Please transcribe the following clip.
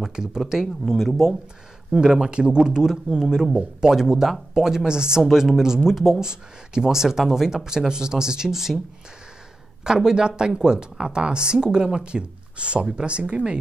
Quilo proteína, um número bom. 1 grama quilo gordura, um número bom. Pode mudar? Pode, mas são dois números muito bons que vão acertar 90% das pessoas que estão assistindo, sim. Carboidrato está em quanto? Ah, tá 5 gramas quilo. Sobe para 5,5.